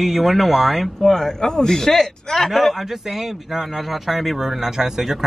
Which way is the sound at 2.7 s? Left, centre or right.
Centre.